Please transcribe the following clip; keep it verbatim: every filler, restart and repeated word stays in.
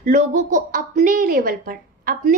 लोगों को अपने लेवल पर, अपने।